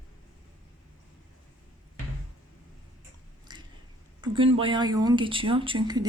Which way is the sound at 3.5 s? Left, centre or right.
Centre.